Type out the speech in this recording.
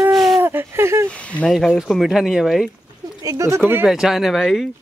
नहीं खाई, उसको मीठा नहीं है भाई, एक दो तो उसको भी पहचान है भाई।